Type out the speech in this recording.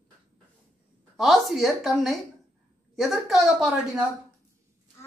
ஆசிரியர் கண்ணை எதற்காக பாராட்டினார்?